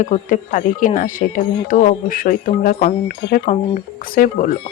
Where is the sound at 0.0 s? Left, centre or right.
Left.